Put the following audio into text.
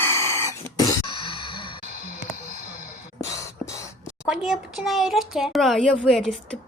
Ході я починаю рости. Ура, я виріс.